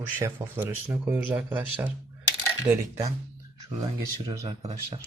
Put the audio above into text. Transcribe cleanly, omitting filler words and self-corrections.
Bu şeffafları üstüne koyuyoruz arkadaşlar. Bu delikten şuradan geçiriyoruz arkadaşlar.